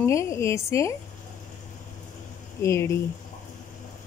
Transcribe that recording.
ए से एड़ी।